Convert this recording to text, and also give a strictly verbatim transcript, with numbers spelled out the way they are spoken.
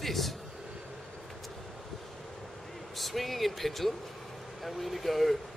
This. Swinging in pendulum, and we're gonna go.